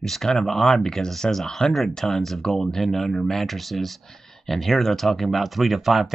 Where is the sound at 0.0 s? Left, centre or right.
Centre.